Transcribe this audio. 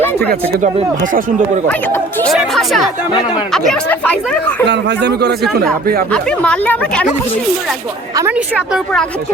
ঠিক আছে, কিন্তু আপনি ভাষা সুন্দর করে কথা বলুন। কিসের ভাষা? আপনি আমার সাথে ফাইজলামি করেন। না না, ফাইজলামি করার কিছু নাই। আপনি আপনি মারলে আমরা কেন ভাষা সুন্দর রাখবো? আমরা নিশ্চয়ই আপনার উপর আঘাত।